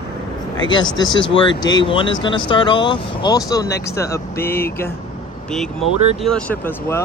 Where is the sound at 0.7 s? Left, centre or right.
Centre.